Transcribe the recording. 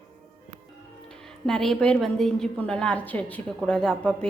நிறைய பேர் வந்து இஞ்சி பூண்டெல்லாம் அரைச்சி வச்சுக்கக்கூடாது, அப்பப்போ.